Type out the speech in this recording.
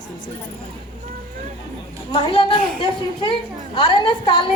మహిళలను ఉద్దేశించి RNS colony.